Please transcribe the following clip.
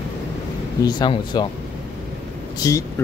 135次哦，基。